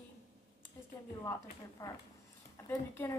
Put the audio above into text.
It's gonna be a lot different, but I've been to dinner.